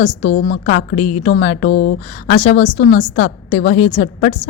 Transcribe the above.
असतो, मग काकडी, टोमॅटो अशा वस्तू नसतात, तेव्हा हे झटपट.